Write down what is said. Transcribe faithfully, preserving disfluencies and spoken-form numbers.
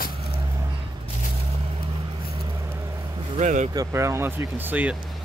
There's a red oak up there. I don't know if you can see it.